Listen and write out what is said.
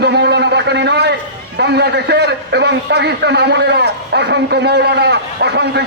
মৌলানা ভাসানী নয়, বাংলাদেশের এবং পাকিস্তান আমলেরও অসংখ্য মৌলানা, অসংখ্য।